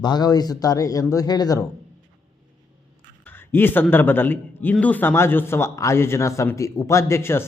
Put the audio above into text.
ಭಾಗವಹಿಸುತ್ತಾರೆ ಎಂದು ಹೇಳಿದರು. ಈ ಸಂದರ್ಭದಲ್ಲಿ ಹಿಂದೂ ಸಮಾಜೋತ್ಸವ ಆಯೋಜನಾ ಸಮಿತಿ ಉಪಾಧ್ಯಕ್ಷ.